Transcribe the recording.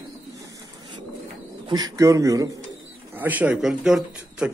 Kuş görmüyorum. Aşağı yukarı 4 takım.